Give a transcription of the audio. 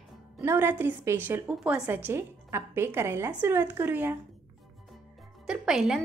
Navratri special उपवासाचे आप्पे करायला सुरुवात करूया. तर पहिल्यांदा